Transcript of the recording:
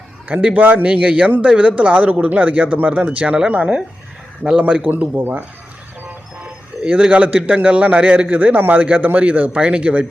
கண்டிப்பாக நீங்கள் எந்த விதத்தில் ஆதரவு கொடுக்கலாம், அதுக்கேற்ற மாதிரி தான் இந்த சேனலை நான் நல்ல மாதிரி கொண்டு போவேன். எதிர்கால திட்டங்கள்லாம் நிறையா இருக்குது. நம்ம அதுக்கேற்ற மாதிரி இதை பயணிக்க வைப்போம்.